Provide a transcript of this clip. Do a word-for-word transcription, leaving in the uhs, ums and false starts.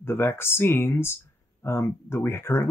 The vaccines um, that we currently